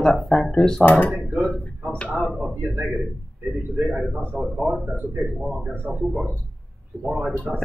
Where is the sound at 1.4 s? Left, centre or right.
Centre.